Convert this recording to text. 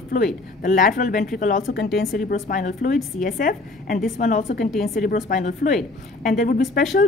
Fluid. The lateral ventricle also contains cerebrospinal fluid, CSF, and this one also contains cerebrospinal fluid. And there would be special